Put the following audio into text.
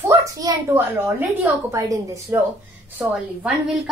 4, 3 and 2 are already occupied in this row, so only 1 will